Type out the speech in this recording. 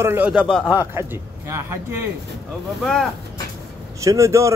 الأدباء؟ هاك حجي. يا حجي أو بابا. شنو دور؟